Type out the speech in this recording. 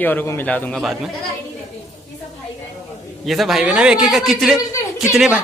औरों को मिला दूंगा बाद में। ये सब भाई बहन है, एक एक कितने कितने भाई।